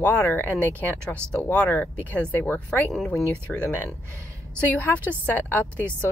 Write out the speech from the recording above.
Water and they can't trust the water because they were frightened when you threw them in. So you have to set up these